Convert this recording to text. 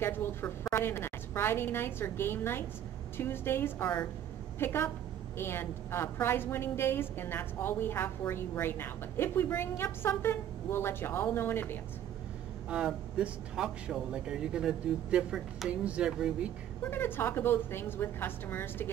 Scheduled for Friday nights. Friday nights are game nights. Tuesdays are pickup and prize winning days, and that's all we have for you right now. But if we bring up something, we'll let you all know in advance. This talk show, like, are you going to do different things every week? We're going to talk about things with customers to get